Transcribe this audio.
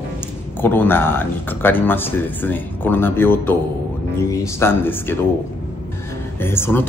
コロナにかかりましてですね、コロナ病棟に入院したんですけど、その